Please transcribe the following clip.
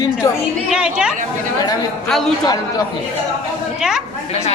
এটা এটা আলু চপ। এটা।